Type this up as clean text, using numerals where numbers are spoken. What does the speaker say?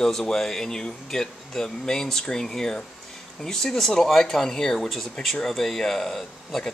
Goes away and you get the main screen here. When you see this little icon here, which is a picture of a like a